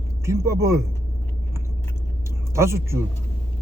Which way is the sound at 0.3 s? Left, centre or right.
Centre.